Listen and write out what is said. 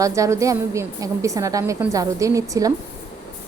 ঝাড়ু দিয়ে আমি এখন বিছানাটা আমি এখন ঝাড়ু দিয়ে নিচ্ছিলাম।